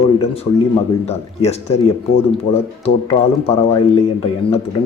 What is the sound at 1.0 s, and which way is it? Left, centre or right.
Speech, centre.